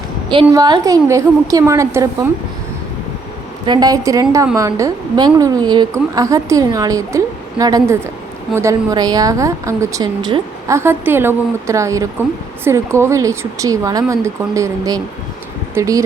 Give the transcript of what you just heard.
என் வாழ்க்கையின் வெகு முக்கியமான திருப்பம் 2002ஆம் ஆண்டு பெங்களூரில் இருக்கும் அகத்தியரின் ஆலயத்தில் நடந்தது. முதல் முறையாக அங்கு சென்று அகத்திய லோபமுத்ரா இருக்கும் சிறு கோவிலை சுற்றி வலம் வந்து கொண்டு இருந்தேன்.